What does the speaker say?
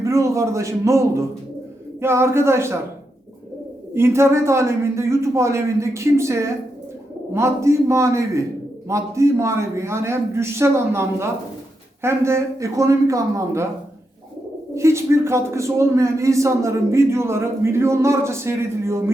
Birol kardeşim ne oldu? Ya arkadaşlar, internet aleminde, YouTube aleminde kimseye maddi manevi, yani hem düşsel anlamda hem de ekonomik anlamda hiçbir katkısı olmayan insanların videoları milyonlarca seyrediliyor.